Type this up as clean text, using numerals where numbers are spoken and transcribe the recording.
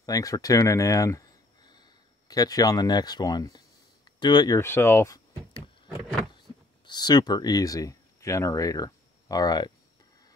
Thanks for tuning in. Catch you on the next one. Do it yourself. Super easy generator. All right.